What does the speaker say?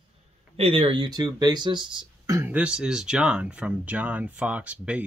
Hey there, YouTube bassists. This is John from John Fox Bass.